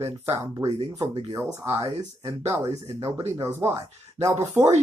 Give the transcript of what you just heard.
been found bleeding from the gills, eyes, and bellies, and nobody knows why. Now, before